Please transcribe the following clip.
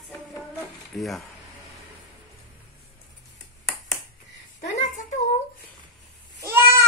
Iya. Donat satu. Iya.